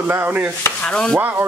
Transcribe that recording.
Allowing this? I don't know. Why are